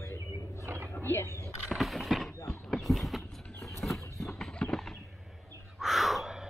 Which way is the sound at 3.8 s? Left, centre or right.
Centre.